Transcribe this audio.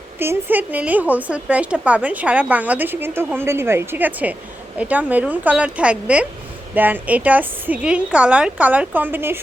তিন সেট নিলেই হোলসেল প্রাইসটা পাবেন, সারা বাংলাদেশে কিন্তু হোম ডেলিভারি, ঠিক আছে? এটা মেরুন কালার থাকবে, দেন এটা sea green colour, colour combination.